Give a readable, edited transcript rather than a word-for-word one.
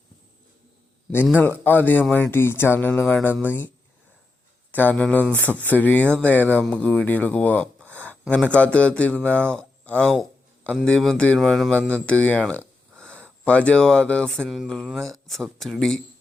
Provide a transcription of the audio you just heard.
നിങ്ങൾ ആദ്യമായിട്ട് ഈ ചാനൽ കാണുന്നെങ്കിൽ ചാനലൊന്ന് സബ്സ്ക്രൈബ് ചെയ്യുക. നേരെ നമുക്ക് വീഡിയോയിലേക്ക് പോകാം. അങ്ങനെ കാത്തു കാത്തിരുന്ന ആ അന്തിമ തീരുമാനം വന്നെത്തുകയാണ്. പാചകവാതക സിലിണ്ടറിന് സബ്സിഡി.